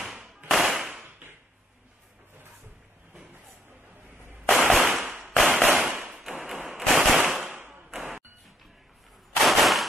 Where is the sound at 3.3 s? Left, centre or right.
Right.